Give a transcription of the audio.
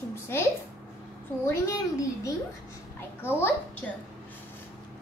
Himself, soaring and gliding like a vulture.